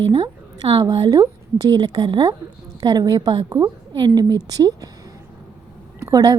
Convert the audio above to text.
ఆవాలు, జీలకర్ర, కరివేపాకు, ఎండుమిర్చి కూడా.